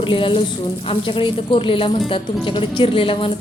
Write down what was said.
कोरलेला लसूण, आमच्याकडे इथं कोरलेला म्हणतात, तुमच्याकडे चिरलेला म्हणत.